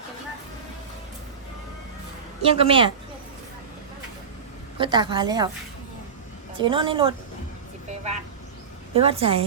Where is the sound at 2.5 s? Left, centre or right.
Centre.